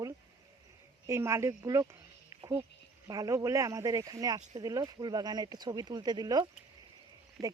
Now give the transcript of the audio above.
এই মালিকগুলো খুব ভালো বলে আমাদের এখানে আসতে দিল, ফুল বাগানে একটু ছবি তুলতে দিল।